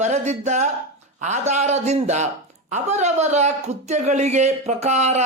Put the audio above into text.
ಬರೆದಿದ್ದ ಆಧಾರದಿಂದ ಅವರವರ ಕೃತ್ಯಗಳಿಗೆ ಪ್ರಕಾರ.